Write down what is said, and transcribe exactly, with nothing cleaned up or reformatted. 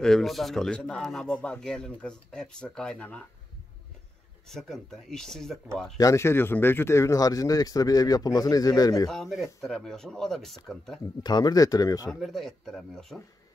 Odanın Evlisiz kalıyor. içinde ana baba, gelin kız hepsi kaynana. Sıkıntı, işsizlik var. Yani şey diyorsun, mevcut evin haricinde ekstra bir ev yapılmasına izin vermiyor. Evde tamir ettiremiyorsun, o da bir sıkıntı. Tamir de ettiremiyorsun. Tamir de ettiremiyorsun.